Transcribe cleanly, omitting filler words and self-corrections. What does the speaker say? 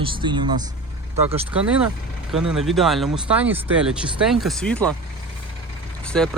Частині у нас також тканина. Тканина в ідеальному стані, стеля чистенька, світла. Все.